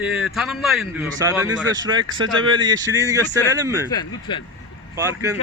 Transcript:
Tanımlayın diyorum. Müsaadenizle şurayı kısaca Tabii. böyle yeşilliğini gösterelim mi? Lütfen, lütfen. Parkın.